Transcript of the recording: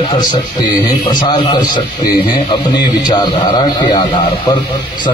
कर सकते हैं, प्रसार कर सकते हैं अपने विचारधारा के आधार पर।